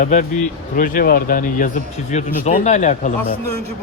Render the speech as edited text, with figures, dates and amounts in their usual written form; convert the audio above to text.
Beraber bir proje vardı hani yazıp çiziyordunuz, onunla alakalı mı? Aslında önce.